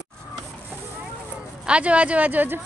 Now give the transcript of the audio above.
आ जाओ आ जाओ आ जाओ आ जाओ।